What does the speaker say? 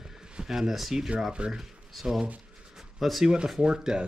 and the seat dropper. So let's see what the fork does.